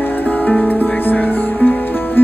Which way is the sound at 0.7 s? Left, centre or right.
Left.